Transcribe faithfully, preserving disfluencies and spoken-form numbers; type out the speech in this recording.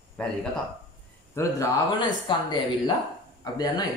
පැහැදිලි කතාව. එතකොට ද්‍රාවණ ස්කන්ධය ඇවිල්ලා අපි දන්නවා.